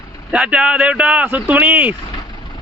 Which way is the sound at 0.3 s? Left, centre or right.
Centre.